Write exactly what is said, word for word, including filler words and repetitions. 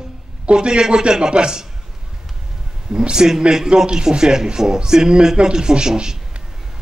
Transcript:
Côté nge kotelema pasi. C'est maintenant qu'il faut faire l'effort. C'est maintenant qu'il faut changer.